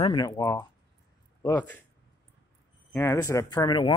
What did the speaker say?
Permanent wall. Look. Yeah, this is a permanent wall.